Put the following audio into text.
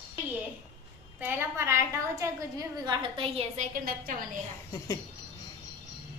ये पहला पराठा हो चाहे कुछ भी बिगाड़ता ही है, सेकंड अच्छा बनेगा।